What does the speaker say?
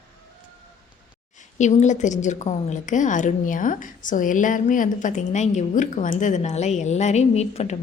இவங்கள தெரிஞ்சிருக்கோம் உங்களுக்கு, அருண்யா. ஸோ எல்லாருமே வந்து பார்த்திங்கன்னா இங்கே ஊருக்கு வந்ததுனால எல்லாரையும் மீட் பண்ணுற.